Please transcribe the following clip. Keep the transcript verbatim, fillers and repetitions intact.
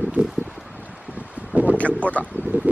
お、結構だ。